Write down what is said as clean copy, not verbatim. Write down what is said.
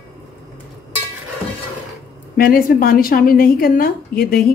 मैंने इसमें पानी शामिल नहीं करना, ये दही।